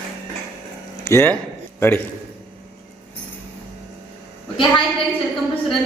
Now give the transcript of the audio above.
A ready. Okay, hi friends, welcome to Surendra.